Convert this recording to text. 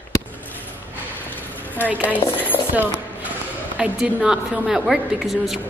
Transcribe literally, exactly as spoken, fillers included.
All right guys, so I did not film at work because it was